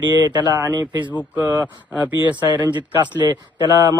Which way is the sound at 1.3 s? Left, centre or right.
Right.